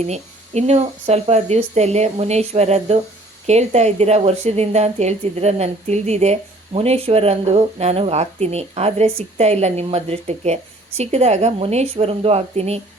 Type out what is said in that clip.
ಇನ್ನು ಸ್ವಲ್ಪ ದಿವಸದಲ್ಲೇ ಮುನೇಶ್ವರದ್ದು ಕೇಳ್ತಾ ಇದ್ದೀರಾ, ವರ್ಷದಿಂದ ಅಂತ ಹೇಳ್ತಿದ್ದೀರಾ, ನನಗೆ ತಿಳಿದಿದೆ. ಮುನೇಶ್ವರಂದು ನಾನು ಹಾಕ್ತೀನಿ, ಆದರೆ ಸಿಗ್ತಾ ಇಲ್ಲ ನಿಮ್ಮ ಅದೃಷ್ಟಕ್ಕೆ. ಸಿಕ್ಕಿದಾಗ ಮುನೇಶ್ವರಂದು ಹಾಕ್ತೀನಿ.